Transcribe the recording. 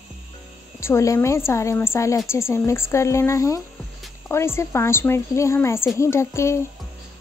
छोले में सारे मसाले अच्छे से मिक्स कर लेना है और इसे 5 मिनट के लिए हम ऐसे ही ढक के।